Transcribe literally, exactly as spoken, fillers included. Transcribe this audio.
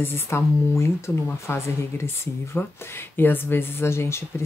Está muito numa fase regressiva e às vezes a gente